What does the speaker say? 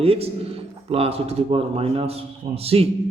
X plus e to the power minus one c.